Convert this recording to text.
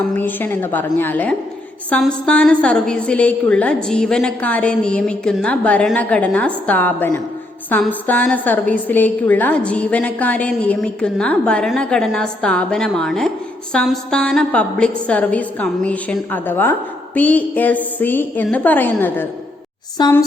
Commission എന്ന് പറഞ്ഞാൽ സംസ്ഥാന സർവീസിലേക്കുള്ള ജീവനക്കാരെ നിയമിക്കുന്ന ഭരണഘടനാ സ്ഥാപനം. സംസ്ഥാന സർവീസിലേക്കുള്ള ജീവനക്കാരെ നിയമിക്കുന്ന ഭരണഘടനാ സ്ഥാപനമാണ് സംസ്ഥാന public service commission അഥവാ PSC എന്ന് പറയുന്നത്.